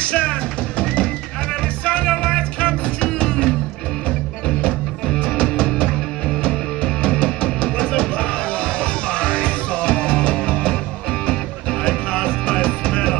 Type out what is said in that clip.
And every sunrise comes true. With the power of my soul, I cast my spell.